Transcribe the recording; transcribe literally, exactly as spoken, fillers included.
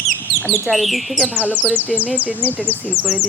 আমি চারিদিক থেকে ভালো করে টেনে টেনে এটাকে সিল করে দিচ্ছি।